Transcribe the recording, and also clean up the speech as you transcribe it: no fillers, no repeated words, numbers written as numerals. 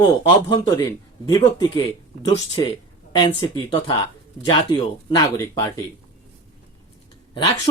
ও অভ্যন্তরীণ বিভক্তিকে দুষছে এনসিপি তথা জাতীয় নাগরিক পার্টি। রাকসু।